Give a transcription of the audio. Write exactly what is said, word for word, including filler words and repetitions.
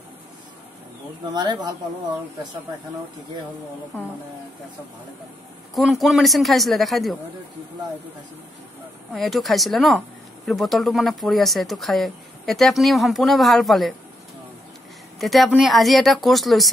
বহুত বেমাৰেই ভাল পালো আৰু পেচাব পায়খানাও ঠিকেই হ'ল অলপ, মানে পেচাব ভালে পালো। কোন কোন মেডিচিন খাইছিলে দেখাই দিয়ক। মই এইটো ত্ৰিফলা, এইটো খাইছিলো, ত্ৰিফলা। অ, এইটো খাইছিলে ন? এইটো বটলটো মানে পৰি আছে, এইটো খাই এতিয়া আপুনি সম্পূৰ্ণ ভাল পালে। অ। তেতিয়া আপুনি আজি এটা কোৰ্চ লৈছে।